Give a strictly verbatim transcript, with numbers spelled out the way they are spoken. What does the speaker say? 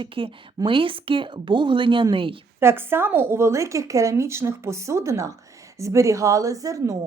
Миски був глиняний. Так само у великих керамічних посудинах зберігали зерно.